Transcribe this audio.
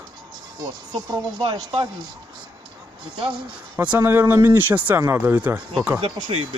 От, сопровождаєш так, витягуєш. Оце, мабуть, мені ще це треба, Віталь, поки. Ну, Де по шиї.